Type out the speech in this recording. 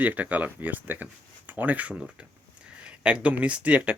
একটা colour viewers, দেখেন অনেক সুন্দর এটা, একদম মিষ্টি একটা।